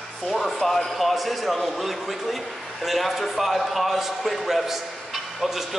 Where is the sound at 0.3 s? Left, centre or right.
Centre.